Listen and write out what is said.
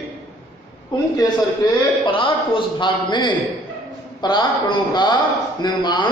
पुंकेसर के परागकोश भाग में परागकणों का निर्माण।